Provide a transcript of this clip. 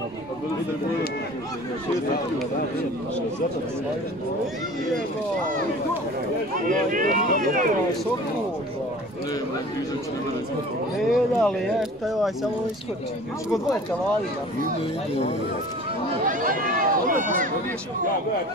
Ne, da li je, šta je ovaj samo iskoči. Smo dvoje čavali, da. Ide.